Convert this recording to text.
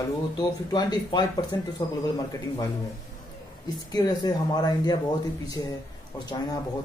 तो फिर 25% उसका global marketing value है। इसकी वजह से हमारा इंडिया बहुत ही पीछे है और चाइना बहुत।